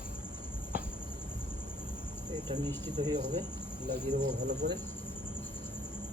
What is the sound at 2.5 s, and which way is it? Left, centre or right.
Speech, centre.